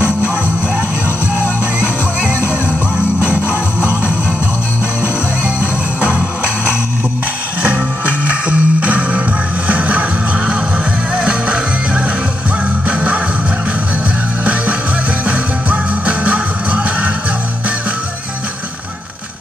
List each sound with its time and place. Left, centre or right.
3.2 s music: right
8.3 s music: right
14.4 s music: right